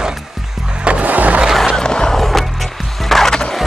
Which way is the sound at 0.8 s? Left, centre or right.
Right.